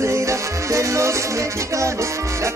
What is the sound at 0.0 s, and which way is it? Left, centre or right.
Music, right.